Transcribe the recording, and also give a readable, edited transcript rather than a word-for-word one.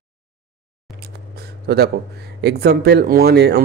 তো দেখো, এক্সাম্পল ওয়ানে।